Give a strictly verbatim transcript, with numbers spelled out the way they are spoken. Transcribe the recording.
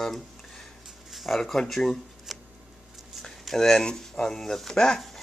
Um, out of country. And then on the back.